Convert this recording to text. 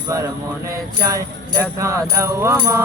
মনে চাই দেখা দাও।